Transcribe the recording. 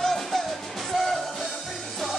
Solo.